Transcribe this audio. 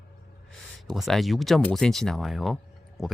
요거 사이즈 6.5cm 나와요.